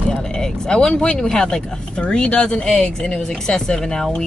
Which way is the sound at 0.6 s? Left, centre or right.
Centre.